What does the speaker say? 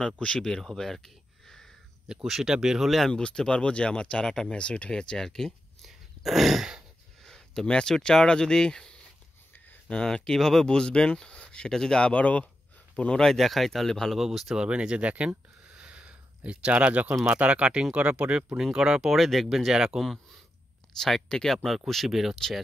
কুশি বের হবে আর কি। কুশিটা বের হলে আমি বুঝতে পারবো যে আমার চারাটা ম্যাচুইট হয়েছে আর কি। তো ম্যাচুইট চারাটা যদি কিভাবে বুঝবেন সেটা যদি আবারও পুনরায় দেখাই তাহলে ভালোভাবে বুঝতে পারবেন। এই যে দেখেন, এই চারা যখন মাথারা কাটিং করার পরে, পুনিং করার পরে দেখবেন যে এরকম সাইড থেকে আপনার কুশি বেরোচ্ছে।